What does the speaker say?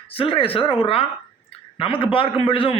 சில்லறையை சிதற விட்றான். நமக்கு பார்க்கும் பொழுதும்.